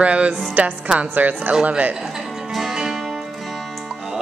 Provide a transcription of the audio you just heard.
Rose desk concerts. I love it.